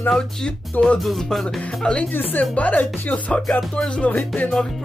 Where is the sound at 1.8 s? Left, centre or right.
Centre.